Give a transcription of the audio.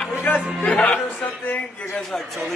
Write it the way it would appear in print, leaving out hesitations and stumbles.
You guys bored or something? You guys like totally.